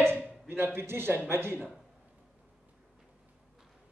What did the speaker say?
Vinapitisha majina.